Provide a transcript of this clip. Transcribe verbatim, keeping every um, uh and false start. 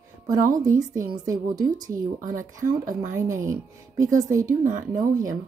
But all these things they will do to you on account of my name, because they do not know him.